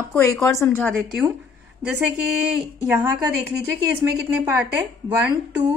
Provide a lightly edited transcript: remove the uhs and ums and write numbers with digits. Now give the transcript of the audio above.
आपको एक और समझा देती हूँ, जैसे कि यहाँ का देख लीजिए कि इसमें कितने पार्ट है, 1 2।